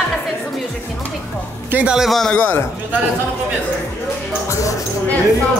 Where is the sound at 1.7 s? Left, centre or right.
Centre.